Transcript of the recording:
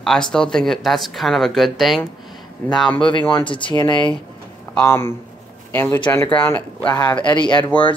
I still think that that's kind of a good thing. Now, moving on to TNA and Lucha Underground, I have Eddie Edwards.